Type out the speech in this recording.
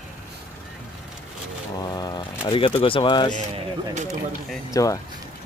Wah, arigatou gozaimasu. Coba.